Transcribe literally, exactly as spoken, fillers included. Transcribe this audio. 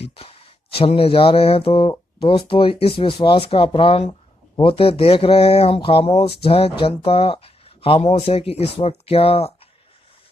छलने जा रहे हैं। तो दोस्तों, इस विश्वास का अपहरण होते देख रहे हैं, हम खामोश हैं, जनता खामोश है कि इस वक्त क्या।